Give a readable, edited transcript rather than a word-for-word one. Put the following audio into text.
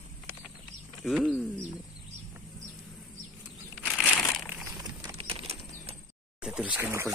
Kita teruskan.